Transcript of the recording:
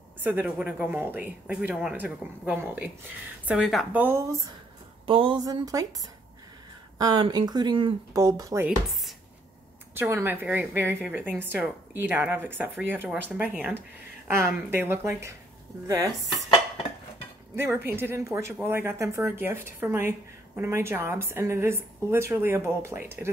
so that it wouldn't go moldy. Like, we don't want it to go moldy. So we've got bowls and plates, including bowl plates, which are one of my very, very favorite things to eat out of, except for you have to wash them by hand. They look like this. They were painted in Portugal. I got them for a gift for one of my jobs, and it is literally a bowl plate. It